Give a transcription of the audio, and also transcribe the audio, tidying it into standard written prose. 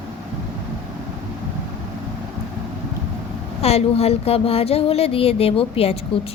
আলু হালকা ভাজা হলে দিয়ে দেব পেঁয়াজ কুচি।